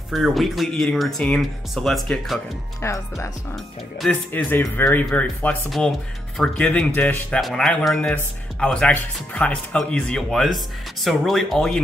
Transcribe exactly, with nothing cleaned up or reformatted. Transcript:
For your weekly eating routine. So let's get cooking. That was the best one. Okay, good. This is a very, very flexible, forgiving dish that when I learned this, I was actually surprised how easy it was. So really all you